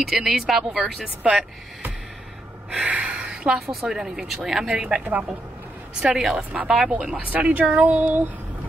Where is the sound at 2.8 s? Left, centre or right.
Right.